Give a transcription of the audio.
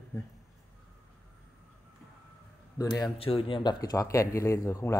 Đưa này em chơi nhưng em đặt cái chóa kèn kia lên rồi không làm.